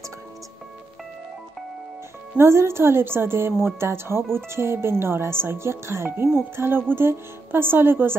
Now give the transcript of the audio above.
کنید. نادر طالب‌زاده مدت‌ها بود که به نارسایی قلبی مبتلا بوده و سال گذشته.